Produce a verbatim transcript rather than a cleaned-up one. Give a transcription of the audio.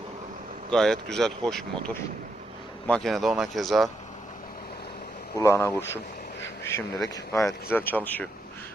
Gayet güzel, hoş bir motor. Makine de ona keza kulağına kurşun. Şimdilik gayet güzel çalışıyor.